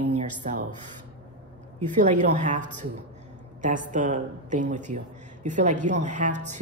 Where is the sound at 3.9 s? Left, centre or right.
Right.